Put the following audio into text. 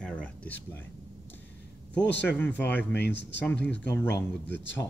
Error display. 475 means that something's gone wrong with the top.